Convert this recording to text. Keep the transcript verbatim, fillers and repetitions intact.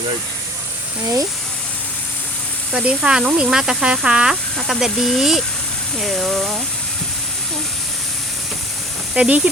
เฮ้ย สวัสดีค่ะ น้องหมิงมากับใครคะ มากับ daddy เดี๋ยว daddy คิด